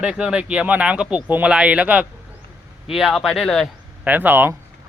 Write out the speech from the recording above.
ได้เครื่องได้เกียร์หม้อน้ำกระปุกพวงมาลัยแล้วก็ เกียร์เอาไปได้เลย120,000